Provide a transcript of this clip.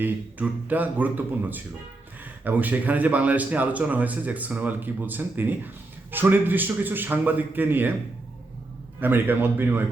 এই ট্যুরটা গুরুত্বপূর্ণ ছিল এবং সেখানে যে বাংলাদেশ নিয়ে আলোচনা হয়েছে, জ্যাকসন ওয়াল কি বলছেন, তিনি সুনির্দিষ্ট কিছু সাংবাদিককে নিয়ে আমেরিকায় মত বিনিময়।